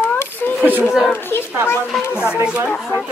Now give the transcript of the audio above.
That one, that big one?